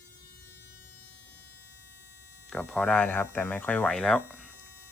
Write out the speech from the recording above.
ก็พอได้นะครับ แต่ไม่ค่อยไหวแล้ว